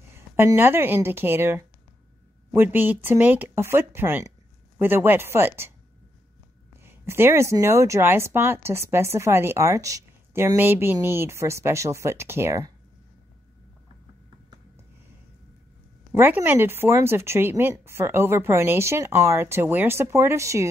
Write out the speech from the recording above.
Another indicator would be to make a footprint with a wet foot. If there is no dry spot to specify the arch, there may be need for special foot care. Recommended forms of treatment for overpronation are to wear supportive shoes.